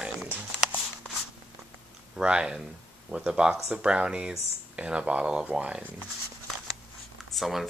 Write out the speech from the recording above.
Ryan with a box of brownies and a bottle of wine. Someone